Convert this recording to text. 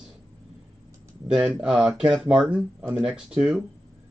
Then Kenneth Martin on the next two.